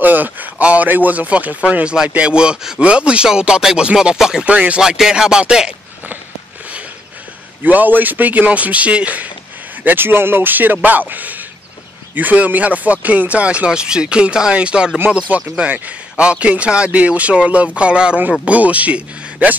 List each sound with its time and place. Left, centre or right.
0.0 s speech: right
7.6 s speech: right
9.8 s speech: right